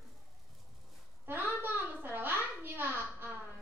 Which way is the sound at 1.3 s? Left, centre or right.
Right.